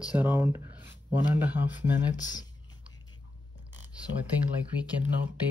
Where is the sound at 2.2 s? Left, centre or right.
Centre.